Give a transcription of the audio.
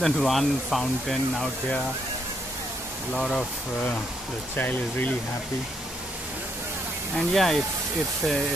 Than one fountain out here. A lot of the child is really happy. And yeah, it's a